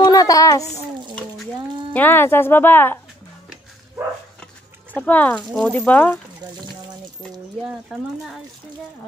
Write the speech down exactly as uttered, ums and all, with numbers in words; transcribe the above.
Muna taas. Oo, oh, yan. Yan, taas baba. Isa pa. O, di ba? Ang galing naman ni Kuya. Tama na, alis na dyan.